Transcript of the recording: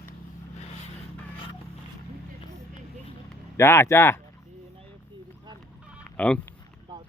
จ้าจ้า เอา